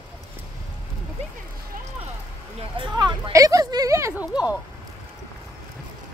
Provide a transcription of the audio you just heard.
I think it's shut. Is it New Year's or what?